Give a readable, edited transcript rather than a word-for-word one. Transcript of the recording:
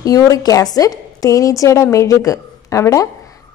Uric acid, തേനീച്ചയുടെ മെഴുക്, അവിടെ.